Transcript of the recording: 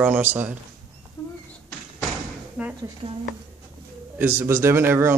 On our side? Matt just got in. Was Devin ever on